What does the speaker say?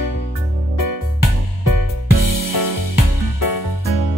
(no speech)